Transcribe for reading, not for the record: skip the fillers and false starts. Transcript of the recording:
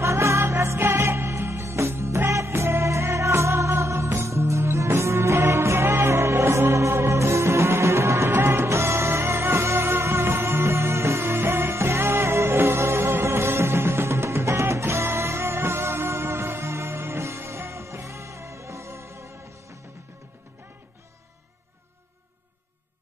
Palabras que te quiero, te quiero, te quiero, te quiero, te quiero.